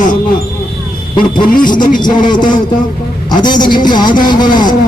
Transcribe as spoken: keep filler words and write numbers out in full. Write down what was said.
మన పొల్యూషన్ తగ్గించిన వాళ్ళు అవుతాం. అదేవిధంగా ఇంటి ఆదాయం కూడా.